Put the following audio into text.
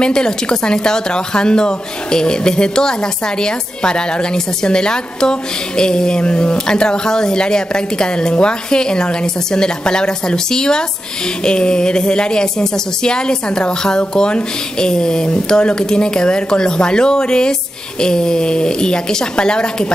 Los chicos han estado trabajando desde todas las áreas para la organización del acto, han trabajado desde el área de práctica del lenguaje, en la organización de las palabras alusivas, desde el área de ciencias sociales han trabajado con todo lo que tiene que ver con los valores y aquellas palabras que